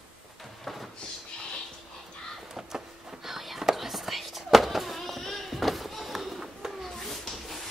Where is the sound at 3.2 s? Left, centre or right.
Centre.